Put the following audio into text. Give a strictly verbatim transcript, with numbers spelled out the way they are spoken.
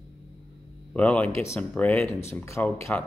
Well, I can get some bread and some cold cut.